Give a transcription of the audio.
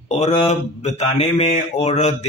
और बताने में और।